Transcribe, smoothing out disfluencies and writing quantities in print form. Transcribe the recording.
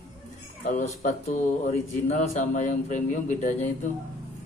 Kalau sepatu original sama yang premium bedanya itu.